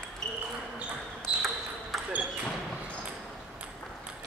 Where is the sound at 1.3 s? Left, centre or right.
Centre.